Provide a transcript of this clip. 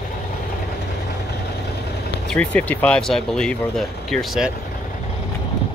355s, I believe, are the gear set.